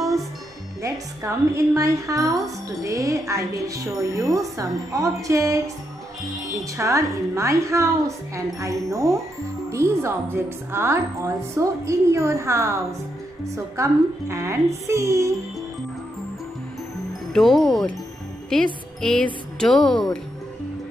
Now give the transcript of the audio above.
Let's come in my house. Today I will show you some objects which are in my house, and I know these objects are also in your house. So come and see. Door. This is door.